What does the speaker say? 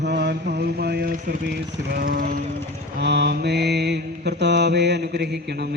ആത്മാവുമായ സർവേശ്വര. ആമേൻ. കർത്താവെ അനുഗ്രഹിക്കണമേ.